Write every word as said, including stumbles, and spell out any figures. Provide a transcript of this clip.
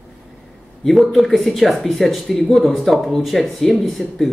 И вот только сейчас, пятьдесят четыре года, он стал получать семьдесят тысяч.